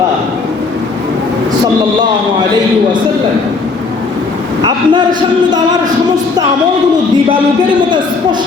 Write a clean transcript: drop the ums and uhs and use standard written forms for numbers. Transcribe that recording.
সাল্লাল্লাহু আলাইহি ওয়াসাল্লাম, আপনার সামনে তো আমার সমস্ত আমলগুলো দিবালোকের মতো স্পষ্ট।